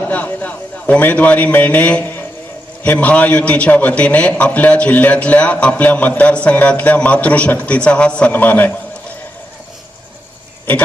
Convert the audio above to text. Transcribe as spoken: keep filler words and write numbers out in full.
उमेदवारी मिळणे हे महायुतीच्या वतीने आपल्या जिल्ह्यातल्या, आपल्या मतदारसंघातल्या मातृशक्तीचा हा सन्मान आहे. एका.